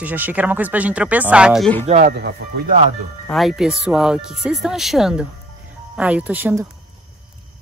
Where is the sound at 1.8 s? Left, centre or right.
Right.